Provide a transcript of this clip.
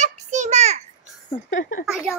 Pepsi Max. I don't.